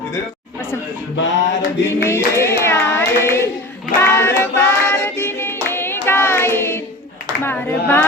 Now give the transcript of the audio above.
बार दिन ये आए, बार बार दिन ये गाए, बार.